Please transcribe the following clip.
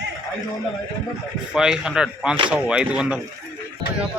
500, 500, 500.